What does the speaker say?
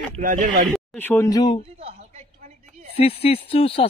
রাজের বাড়ি। সঞ্জু।